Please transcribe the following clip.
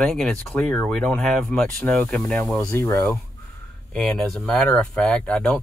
Thinking it's clear. We don't have much snow coming down well zero. And as a matter of fact, I don't